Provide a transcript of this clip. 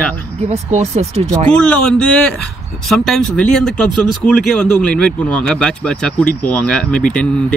Give us courses to join. ஸ்கூலில் வந்து sometimes வெளியே இருந்த கிளப்ஸ் வந்து ஸ்கூலுக்கே வந்து உங்களை இன்வைட் பண்ணுவாங்க. பேட்ச் பேட்சாக கூட்டிகிட்டு போவாங்க. மேபி 10.